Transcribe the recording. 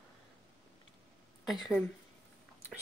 Ice cream.